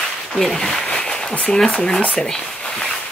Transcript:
Miren, así más o menos se ve.